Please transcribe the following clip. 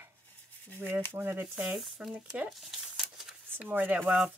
With one of the tags from the kit. Some more of that